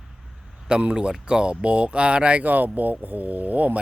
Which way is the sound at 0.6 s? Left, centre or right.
Centre.